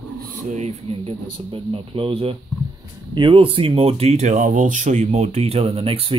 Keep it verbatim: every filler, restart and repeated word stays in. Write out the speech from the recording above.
See if you can get this a bit more closer. You will see more detail. I will show you more detail in the next video.